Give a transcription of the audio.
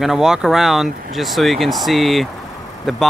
I'm gonna walk around just so you can see the